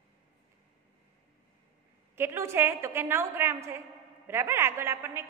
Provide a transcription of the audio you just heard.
કેટલું છે? તો કે 9 ગ્રામ છે, બરાબર? આગળ આપણને.